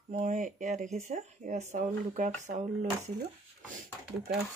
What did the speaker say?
মই এয়া দেখিছে, এয়া চাউল 2 কাপ চাউল লৈছিলোঁ, 2 কাপ।